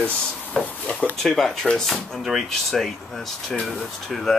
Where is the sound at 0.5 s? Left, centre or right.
Left.